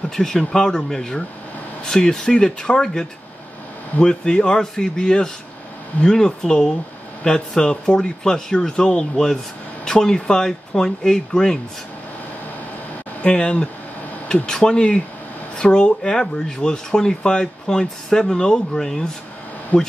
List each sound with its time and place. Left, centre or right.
0.1 s speech: centre
13.2 s speech: centre
19.7 s speech: left